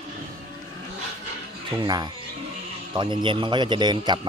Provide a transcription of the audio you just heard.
ทุ่งนา ตอนเย็นๆมันก็จะเดินกลับมา